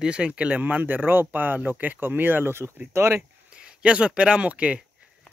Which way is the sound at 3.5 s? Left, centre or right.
Centre.